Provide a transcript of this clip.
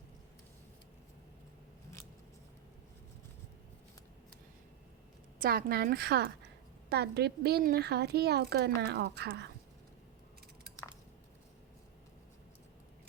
จากนั้นค่ะ ตัดริบบิ้นนะคะที่ยาวเกินมาออกค่ะ